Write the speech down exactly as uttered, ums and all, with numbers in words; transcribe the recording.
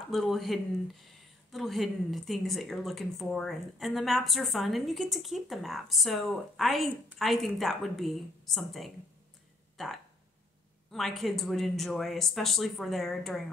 Little hidden, little hidden things that you're looking for, and, and the maps are fun, and you get to keep the map. So I, I think that would be something that my kids would enjoy, especially for their during